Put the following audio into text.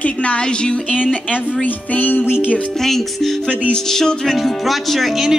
Recognize you in everything. We give thanks for these children who brought your energy.